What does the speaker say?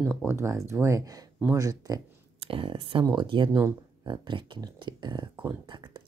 Od vas dvoje možete samo odjednom prekinuti kontakt.